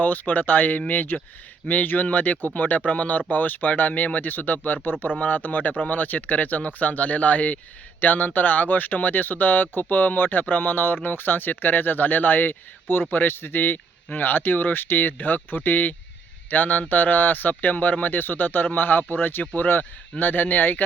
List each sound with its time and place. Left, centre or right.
0.0 s speech: left